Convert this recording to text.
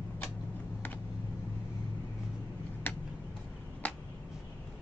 (no speech)